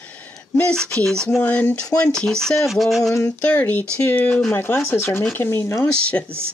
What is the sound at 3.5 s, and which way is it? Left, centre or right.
Speech, left.